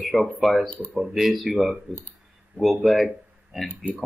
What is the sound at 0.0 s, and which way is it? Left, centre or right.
Speech, centre.